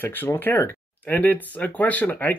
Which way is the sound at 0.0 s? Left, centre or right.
Left.